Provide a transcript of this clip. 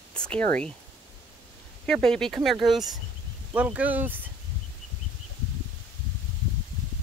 Scary. Here, baby. Come here, goose. Little goose.